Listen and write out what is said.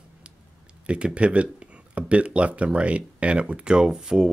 It could pivot a bit left and right, and it would go forward.